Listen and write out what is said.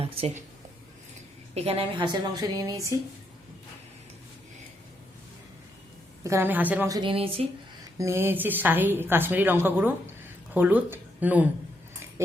লাগছে। এখানে আমি হাঁসের মাংস নিয়ে নিয়েছি। এখানে আমি হাঁসের মাংস নিয়ে নিয়েছি। শাহি কাশ্মীরি লঙ্কা গুঁড়ো, হলুদ, নুন।